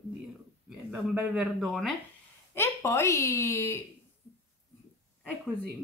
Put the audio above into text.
È un bel verdone. E poi è così.